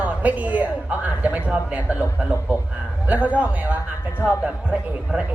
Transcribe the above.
ไม่ดีอ่ะ เขาอาจจะไม่ชอบแนวตลกตลกโปกฮา แล้วเขาชอบไงวะ อาจจะชอบแบบพระเอกพระเอก